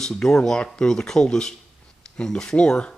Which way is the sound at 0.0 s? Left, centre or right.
Centre.